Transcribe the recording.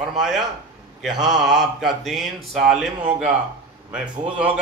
फरमाया कि हाँ, आपका दीन सालिम होगा, महफूज होगा।